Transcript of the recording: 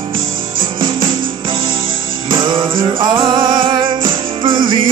Mother, I believe.